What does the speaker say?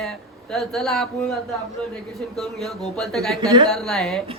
तर चला, आपण आता आपलं डेकोरेशन करून घेऊ. गोपाल तर काय करणार नाही.